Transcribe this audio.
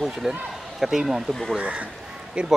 হয়েছিলেন যাতে এই মন্তব্য করে বসেন। এর।